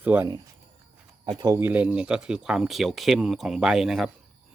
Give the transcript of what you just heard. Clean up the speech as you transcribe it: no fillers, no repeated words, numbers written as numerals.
ส่วน อโทวิเลนเนี่ยก็คือความเขียวเข้มของใบนะครับ